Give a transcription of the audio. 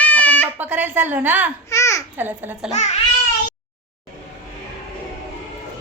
आपण बाप्पा करायला चाललो ना? चला चला चला.